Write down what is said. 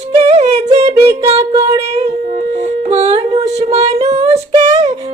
জীবিকা করে, মানুষ মানুষকে।